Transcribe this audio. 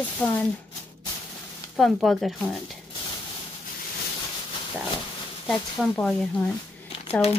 Fun Bargain Hunt. So that's from Bargain Hunt. So.